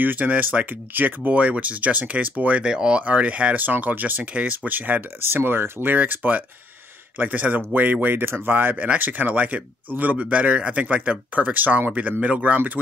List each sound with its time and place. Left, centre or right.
0.0 s a man's voice: right
2.7 s a man's voice: centre